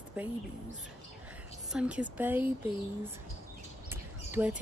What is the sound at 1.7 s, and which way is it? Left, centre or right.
Speech, centre.